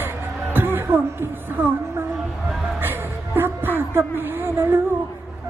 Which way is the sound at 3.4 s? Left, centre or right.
Right.